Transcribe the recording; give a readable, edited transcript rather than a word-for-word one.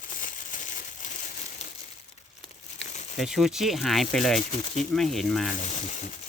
แต่ชูชิหายไปเลยชูชิไม่เห็นมาเลยชูชิ